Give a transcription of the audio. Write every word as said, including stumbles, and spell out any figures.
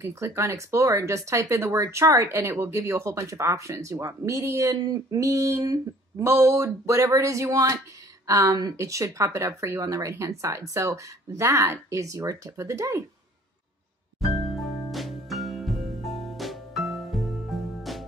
You can click on Explore and just type in the word chart and it will give you a whole bunch of options. You want median, mean, mode, whatever it is you want. Um, it should pop it up for you on the right-hand side. So that is your tip of the day.